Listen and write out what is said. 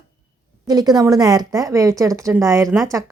ഇതിലേക്ക് നമ്മൾ നേരത്തെ വേവിച്ചെടുത്തിട്ടുണ്ടായിരുന്ന ചക്ക